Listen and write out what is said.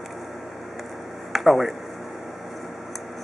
Oh, wait.